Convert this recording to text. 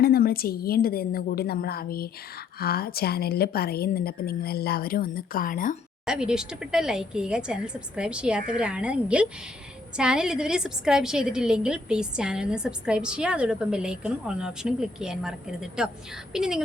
നമ്മൾ ചെയ്യേണ്ടത് എന്ന് കൂടി നമ്മൾ ആ ചാനലിൽ പറയുന്നുണ്ട്. അപ്പോൾ നിങ്ങളെല്ലാവരും ഒന്ന് കാണുക. വീഡിയോ ഇഷ്ടപ്പെട്ടാൽ ലൈക്ക് ചെയ്യുക. ചാനൽ സബ്സ്ക്രൈബ് ചെയ്യാത്തവരാണെങ്കിൽ, ചാനൽ ഇതുവരെ സബ്സ്ക്രൈബ് ചെയ്തിട്ടില്ലെങ്കിൽ പ്ലീസ് ചാനൽ ഒന്ന് സബ്സ്ക്രൈബ് ചെയ്യുക. അതോടൊപ്പം ബെല്ലൈക്കണും ഓൾ ഓപ്ഷനും ക്ലിക്ക് ചെയ്യാൻ മറക്കരുത് കേട്ടോ. പിന്നെ നിങ്ങൾ